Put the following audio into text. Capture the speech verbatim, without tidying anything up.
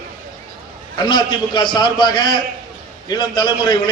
அதிமுக சார்பாக இளம் தலைமுறை.